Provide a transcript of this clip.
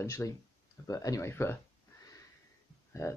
Eventually. But anyway, for